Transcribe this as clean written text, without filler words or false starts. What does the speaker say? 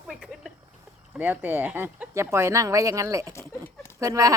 ไม่ขึ้น แล้วแต่ จะปล่อยนั่งไว้อย่างนั้นแหละ เพื่อนว่า